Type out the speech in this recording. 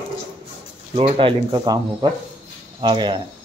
Floor tiling का काम होकर आ गया है।